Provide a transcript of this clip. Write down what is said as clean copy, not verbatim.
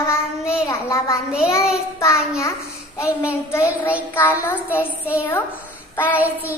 La bandera de España la inventó el rey Carlos III para